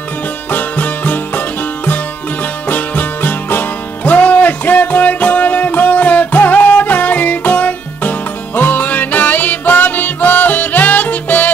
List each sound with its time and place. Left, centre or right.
0.5 s music: left
2.7 s music: left